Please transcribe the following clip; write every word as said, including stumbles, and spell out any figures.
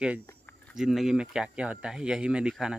के ज़िंदगी में क्या क्या होता है, यही मैं दिखाना।